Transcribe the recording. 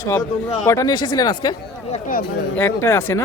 সব কয়টা নিয়ে এসেছিলেন আজকে? একটাই আছে না?